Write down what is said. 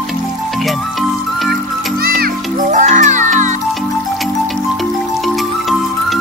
Again.